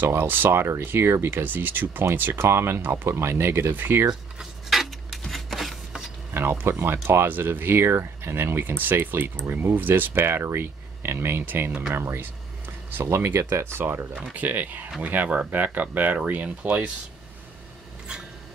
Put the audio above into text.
So I'll solder to here because these 2 points are common. I'll put my negative here, and I'll put my positive here, and then we can safely remove this battery and maintain the memories. So let me get that soldered up. Okay, we have our backup battery in place.